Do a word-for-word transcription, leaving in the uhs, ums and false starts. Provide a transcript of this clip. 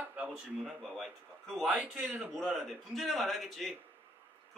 라고 질문한 거야, 와이투가. 그럼 와이투에 대해서 뭘 알아야 돼? 분자량 알아야겠지.